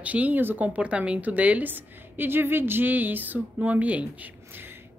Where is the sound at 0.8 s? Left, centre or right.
Centre.